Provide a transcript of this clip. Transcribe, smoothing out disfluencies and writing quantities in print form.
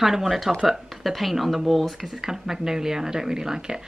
Kind of want to top up the paint on the walls because it's kind of magnolia and I don't really like it.